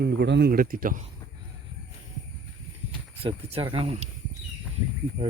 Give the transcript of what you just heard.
ഉള്ളിൽ കൂടെ ഇങ്ങോട്ട് എത്തിട്ടോ, ശ്രദ്ധിച്ചിറങ്ങാൻ.